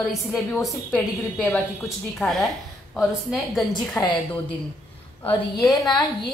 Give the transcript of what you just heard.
और इसीलिए भी वो सिर्फ पेडिग्री पे है, बाकी कुछ नहीं खा रहा है। और उसने गंजी खाया है 2 दिन। और ये ना ये।